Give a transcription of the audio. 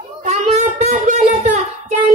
का मग आताच बोलतो.